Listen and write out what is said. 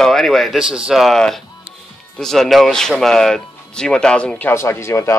So anyway, this is a nose from a Z1000, Kawasaki Z1000.